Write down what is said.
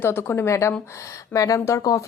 ততক্ষণে ম্যাডাম তো আর কফি।